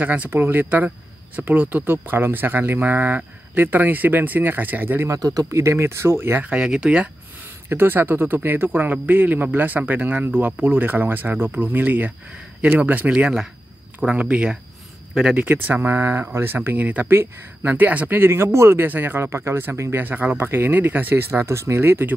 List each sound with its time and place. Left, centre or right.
0.0 s speech: right
5.1 s speech: right
5.6 s speech: right
6.4 s speech: centre
7.7 s speech: right
20.1 s speech: right